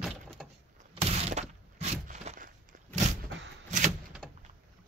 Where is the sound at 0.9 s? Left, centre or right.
Right.